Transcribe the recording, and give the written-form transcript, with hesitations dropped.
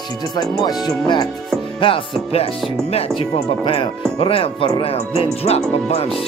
You just like Marshall Mathers. I'll surpass you, match you from a pound, round for round, then drop a bomb.